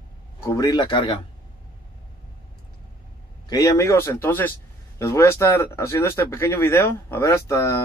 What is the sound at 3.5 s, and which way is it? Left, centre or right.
Speech, centre.